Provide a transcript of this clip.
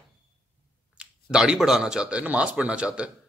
दाढ़ी बढ़ाना चाहता है, नमाज पढ़ना चाहता है।